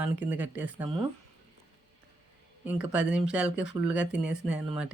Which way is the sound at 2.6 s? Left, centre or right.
Centre.